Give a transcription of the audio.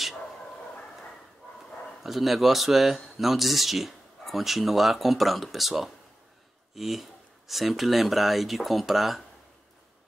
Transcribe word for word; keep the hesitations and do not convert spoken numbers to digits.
Mas o negócio é não desistir, continuar comprando, pessoal. E sempre lembrar aí de comprar.